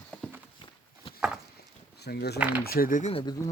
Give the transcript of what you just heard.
Sen geçen gün bir şey dedin de biz bunu.